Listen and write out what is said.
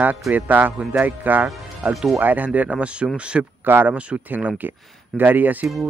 Creta, Hyundai car, Alto 800 ꯑꯃꯁꯨꯡ Swift car ꯑꯃꯁꯨ ꯊꯦꯡꯂꯝꯈꯤ। ꯒꯥꯔꯤ ꯑꯁꯤꯕꯨ।